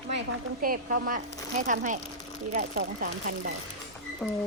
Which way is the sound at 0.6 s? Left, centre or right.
Right.